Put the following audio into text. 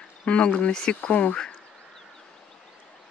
Много насекомых.